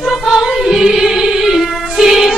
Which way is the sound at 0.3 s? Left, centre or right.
Centre.